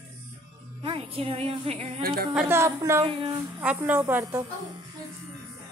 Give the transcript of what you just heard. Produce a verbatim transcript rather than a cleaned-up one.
All right, kiddo, you wanna put your head up? Partho, up now. Up now, Partho.